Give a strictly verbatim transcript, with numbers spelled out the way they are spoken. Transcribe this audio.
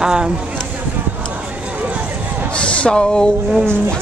Um, so.